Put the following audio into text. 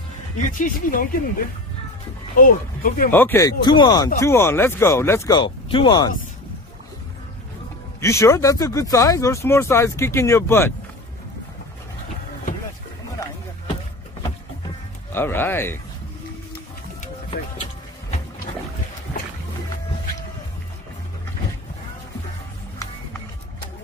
이거 70이 넘겠는데? 오, 덕대. Okay, 2 on, 2 on. Let's go, let's go. 2 on. You sure that's a good size or small size kicking your butt? All right.